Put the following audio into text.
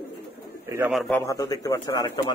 এই যে আমার বাম হাতেও দেখতে পাচ্ছেন আরেকটা।